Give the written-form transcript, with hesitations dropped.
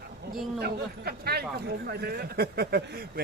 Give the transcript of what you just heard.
ยิงหนู ใช่กับผมหน่อยเถอะ